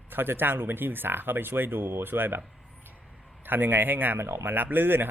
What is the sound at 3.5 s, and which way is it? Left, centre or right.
Speech, right.